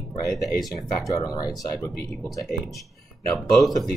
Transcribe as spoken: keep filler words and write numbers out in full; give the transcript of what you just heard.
right, the a's you're going to factor out on the right side, would be equal to h. Now both of these